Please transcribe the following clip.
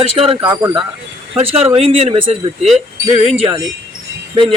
పరిష్కారం కాకుండా పరిష్కారం అయింది అని మెసేజ్ పెడితే మేము ఏం చేయాలి? మేము?